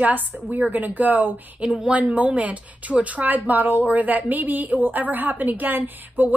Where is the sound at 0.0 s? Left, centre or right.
Right.